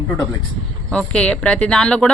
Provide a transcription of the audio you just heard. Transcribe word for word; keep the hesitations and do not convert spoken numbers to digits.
To double X. Okay, ప్రతి దానిలో కూడా.